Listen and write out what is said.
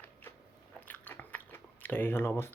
তো এই হলো অবস্থা।